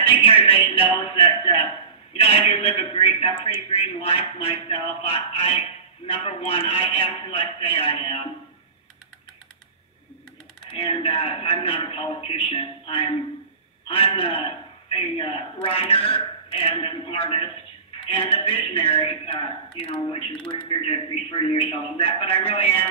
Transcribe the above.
Think everybody knows that, you know, I do live a pretty green life myself. Number one, I am who I say I am. And I'm not a politician. I'm a writer and an artist and a visionary, you know, which is weird to refer to yourself as that, but I really am.